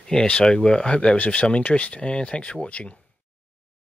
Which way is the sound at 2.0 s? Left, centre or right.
Left.